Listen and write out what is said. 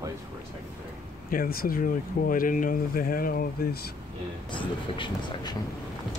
Place for a secretary. Yeah, this is really cool. I didn't know that they had all of these. Yeah, this is the fiction section.